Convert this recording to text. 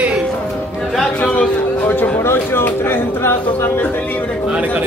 Muchachos, 8x8, 3 entradas totalmente libres.